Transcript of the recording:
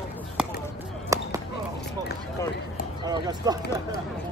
Sorry. I got stuck.